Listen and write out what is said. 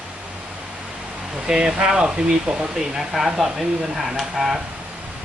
โอเค ภาพออกทีวีปกตินะครับ dot ไม่มีปัญหานะครับ